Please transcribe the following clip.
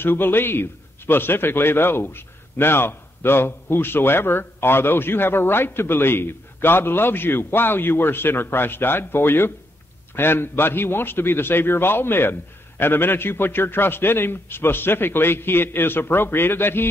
Who believe, specifically those. Now, the whosoever are those you have a right to believe. God loves you. While you were a sinner, Christ died for you. But He wants to be the Savior of all men. And the minute you put your trust in Him, specifically, it is appropriated that He